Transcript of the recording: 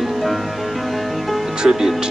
A tribute.